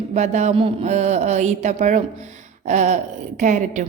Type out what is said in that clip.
ബദാമും ഈത്തപ്പഴവും ക്യാരറ്റും.